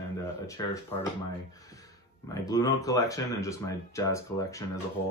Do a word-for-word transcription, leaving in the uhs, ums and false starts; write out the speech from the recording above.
And a, a cherished part of my, my Blue Note collection and just my jazz collection as a whole.